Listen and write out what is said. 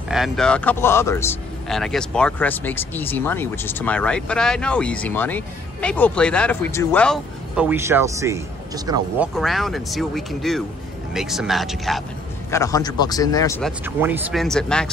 And a couple of others. And I guess Barcrest makes Easy Money, which is to my right, but I know Easy Money. Maybe we'll play that if we do well, but we shall see. Just gonna walk around and see what we can do and make some magic happen. Got $100 in there, so that's 20 spins at max.